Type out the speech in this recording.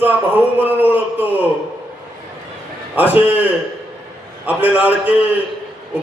भाऊ म्हणून ओळखतो असे आपले लाडके.